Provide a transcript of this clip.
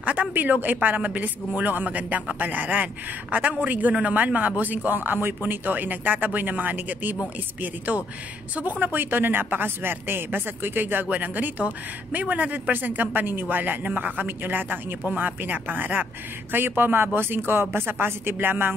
At ang bilog ay para mabilis gumulong ang magandang kapalaran. At ang oregano naman mga bossing ko, ang amoy po nito ay nagtataboy ng mga negatibong espiritu. Subok na po ito na napakaswerte. Basta't kung ika'y gagawa ng ganito, may 100% kang paniniwala na makakamit nyo lahat ang inyo po mga pinapangarap. Kayo po mga bossing ko, basta positive lamang.